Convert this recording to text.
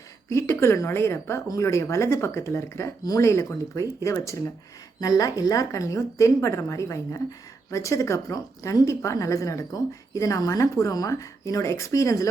வீட்டுக்குள்ளே நுழையிறப்ப உங்களுடைய வலது பக்கத்தில் இருக்கிற மூலையில் கொண்டு போய் இதை வச்சுருங்க. நல்லா எல்லார் கண்ணிலையும் தென்படுற மாதிரி வைங்க. வச்சதுக்கப்புறம் கண்டிப்பாக நல்லது நடக்கும். இதை நான் மனப்பூர்வமாக என்னோடய எக்ஸ்பீரியன்ஸில்.